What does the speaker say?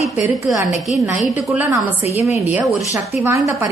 பெருக்கு அன்னைக்கு நைட்டுக்குள்ள நாம செய்ய வேண்டிய ஒரு சக்தி வாய்ந்த